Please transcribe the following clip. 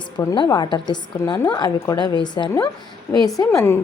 స్పూన్ల వాటర్ తీసుకున్నాను, అవి కూడా వేసాను. వేసి.